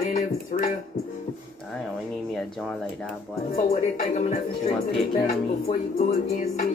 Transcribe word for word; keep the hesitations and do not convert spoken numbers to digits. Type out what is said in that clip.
If it's real. Damn, I need me a joint like that, boy. For what they think I'm laughing straight to the She wanna take care of me. Before you go against me.